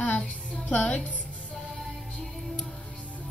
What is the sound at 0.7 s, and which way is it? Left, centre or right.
Speech, left.